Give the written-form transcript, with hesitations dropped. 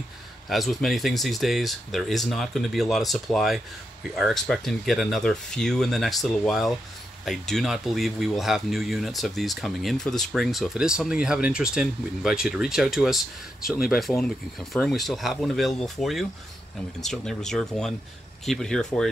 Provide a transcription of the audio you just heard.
As with many things these days, there is not going to be a lot of supply. We are expecting to get another few in the next little while. I do not believe we will have new units of these coming in for the spring, so if it is something you have an interest in, we'd invite you to reach out to us. Certainly by phone, we can confirm we still have one available for you, and we can certainly reserve one, keep it here for you.